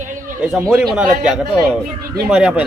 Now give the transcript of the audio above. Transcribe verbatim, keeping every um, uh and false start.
ऐसा मोरी बना लग क्या तो बीमारियां पैदा।